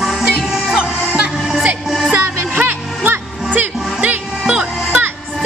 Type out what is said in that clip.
3, 4, 5, 6, 7, hey! 1, 2, 3, 4, 5,